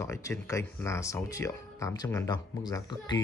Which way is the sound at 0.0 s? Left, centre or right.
Centre.